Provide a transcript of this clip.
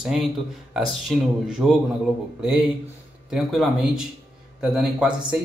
assistindo o jogo na Globoplay, tranquilamente. Tá dando em quase 6.